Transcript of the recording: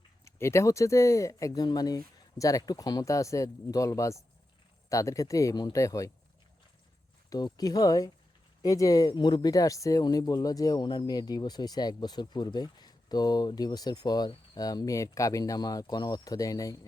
এটা হচ্ছে যে একজন মানে যার একটু ক্ষমতা আছে, দলবাজ, তাদের ক্ষেত্রে এমনটাই হয়। তো কি হয়, এই যে মুরব্বিটা আসছে, উনি বলল যে ওনার মেয়ের ডিভোর্স হয়েছে 1 বছর পূর্বে। তো ডিভোর্সের পর মেয়ের কাবিননামা কোনো অর্থ দেয় নাই।